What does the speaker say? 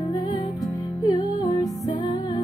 Select your side.